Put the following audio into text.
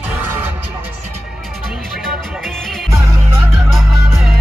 DJ Plus. DJ Plus.